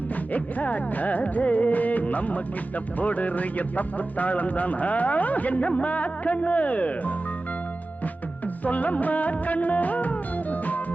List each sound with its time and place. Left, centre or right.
0.3 s speech: left
8.6 s music: left